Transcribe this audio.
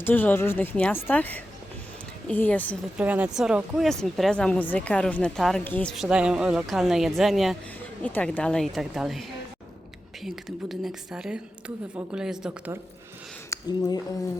W dużo różnych miastach i jest wyprawiane co roku. Jest impreza, muzyka, różne targi, sprzedają lokalne jedzenie i tak dalej, i tak dalej. Piękny budynek stary. Tu w ogóle jest doktor. I mój